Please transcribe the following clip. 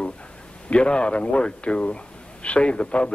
Get out and work to save the public.